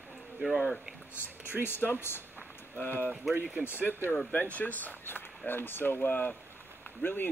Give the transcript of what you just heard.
There are tree stumps where you can sit. There are benches. And so really.